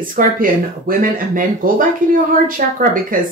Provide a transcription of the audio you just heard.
Scorpion women and men, go back in your heart chakra, because